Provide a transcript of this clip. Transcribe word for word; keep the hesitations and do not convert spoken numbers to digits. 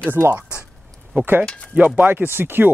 Is locked, okay? Your bike is secure.